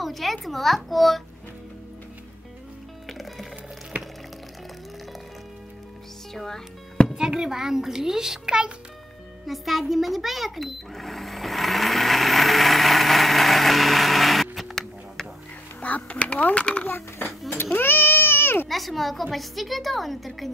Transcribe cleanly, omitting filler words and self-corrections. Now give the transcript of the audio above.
Получается молоко. Все. Закрываем крышкой. На стадии мы не поехали. Попробую я. Наше молоко почти готово, но только